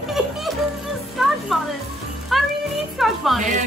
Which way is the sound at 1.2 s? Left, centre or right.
Centre.